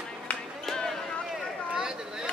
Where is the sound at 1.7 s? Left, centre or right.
Centre.